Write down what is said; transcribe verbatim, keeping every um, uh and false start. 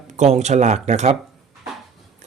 กองฉลากนะครับ